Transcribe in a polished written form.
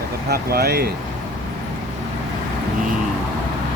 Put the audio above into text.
ก็พักไว้